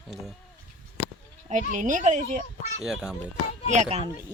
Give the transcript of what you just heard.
એટલી નીકળી છે. એક આંબે. એક આંબલી.